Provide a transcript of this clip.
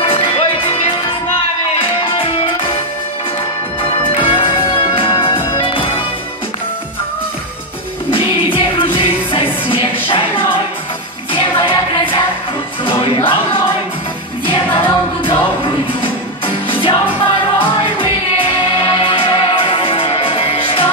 Пойте вместе с нами! В мире, где кружится снег шальной, где моря грозят крутой волной, где подолгу добрую ждем порой мы весть, что